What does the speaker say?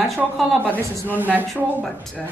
Natural color, but this is not natural, but.